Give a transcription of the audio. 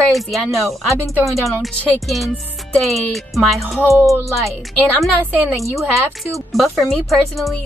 Crazy, I know. I've been throwing down on chicken, steak my whole life. And I'm not saying that you have to, but for me personally,